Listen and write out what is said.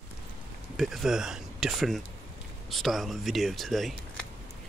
Bit of a different style of video today.